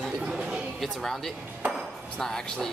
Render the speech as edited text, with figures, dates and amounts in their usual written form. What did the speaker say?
Gets around it. It's not actually.